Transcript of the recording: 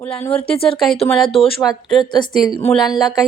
मुलांवरती जर काही तुम्हाला दोष वाटत असतील, मुलांना काही.